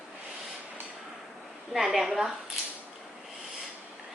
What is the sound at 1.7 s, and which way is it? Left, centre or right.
Speech, centre.